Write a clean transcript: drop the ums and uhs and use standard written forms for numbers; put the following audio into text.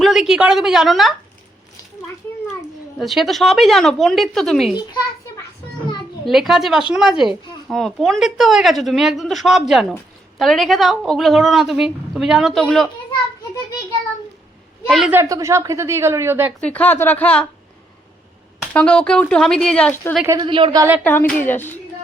ওগুলো দিয়ে কি করে তুমি জানো না? সে তো সবই জানো, পণ্ডিত তো তুমি। লেখা আছে বাসন মাঝে। ও, পণ্ডিত তো হয়ে গেছো তুমি একদম, তো সব জানো। তাহলে রেখে দাও ওগুলো, ধরো না তুমি, তুমি জানো তো ওগুলো। এলিজার তোকে সব খেতে দিয়ে গেল রিও, দেখ তুই খা, তোরা খা। সঙ্গে ওকেও একটু হামি দিয়ে যাস, তোদের খেতে দিলে ওর গালে একটা হামি দিয়ে যাস।